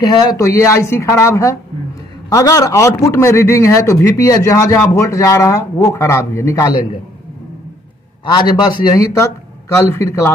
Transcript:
है तो ये आईसी खराब है। अगर आउटपुट में रीडिंग है तो VPH जहां जहां वोल्ट जा रहा है वो खराब है, निकालेंगे। आज बस यहीं तक, कल फिर क्लास।